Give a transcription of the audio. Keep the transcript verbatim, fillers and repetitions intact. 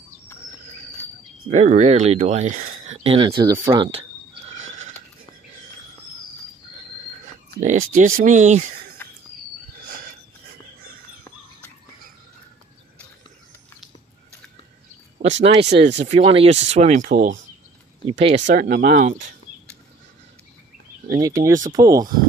Very rarely do I enter through the front. That's just me. What's nice is if you want to use the swimming pool, you pay a certain amount and you can use the pool.